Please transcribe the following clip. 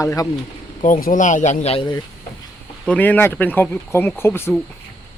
เลยครับนี่กองโซล่าอย่างใหญ่เลย ตัวนี้น่าจะเป็นของครบสุ